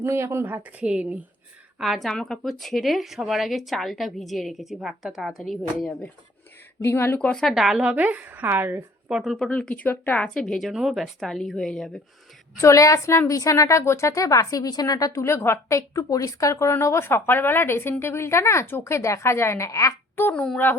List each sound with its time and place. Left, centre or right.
0.0 s speech: right; by 1.2 s centre
1.8 s a woman's voice: centre
6.8 s a woman's voice: left
7.2 s speech: centre
7.4 s a woman's voice: centre
7.9 s speech: centre
9.0 s speech: centre
9.4 s speech: centre
10.2 s speech: centre
10.7 s a woman's voice: centre
12.5 s a woman's voice: left
15.2 s a woman's voice: left
20.2 s a child's voice: left